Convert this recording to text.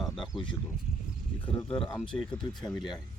दाखवू इच्छितो की खरं तर आमची एकत्रित फॅमिली आहे.